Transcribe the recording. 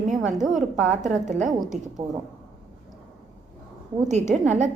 வந்து ஒரு பாத்திரத்தில் ஊற்றிக்க போகிறோம். ஊற்றிட்டு நல்லா